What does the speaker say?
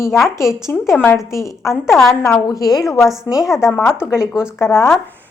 ಯಾಕೆ ಚಿಂತೆ ಮಾಡ್ತಿ ಅಂತ ನಾವು ಹೇಳುವ ಸ್ನೇಹದ ಮಾತುಗಳಿಗೋಸ್ಕರ.